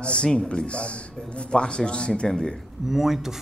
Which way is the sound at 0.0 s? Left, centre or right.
Left.